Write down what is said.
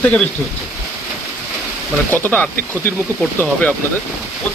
থেকে বৃষ্টি হচ্ছে। মানে কতটা আর্থিক ক্ষতির মুখে পড়তে হবে আপনাদের?